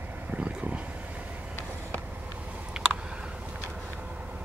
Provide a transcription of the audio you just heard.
Really cool.